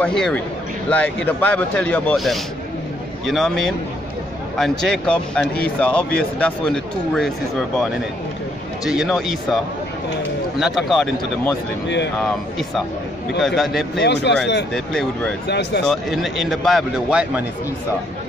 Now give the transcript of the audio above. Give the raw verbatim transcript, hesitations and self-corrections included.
Hear it. Like the Bible tell you about them. You know what I mean? And Jacob and Esau, obviously that's when the two races were born, innit? Okay. You know Esau, Uh, not according to the Muslim, Yeah. um, Esau, because Okay. that they play with words. That's- that's the- They play with words. that's- that's- So in in the Bible, the white man is Esau.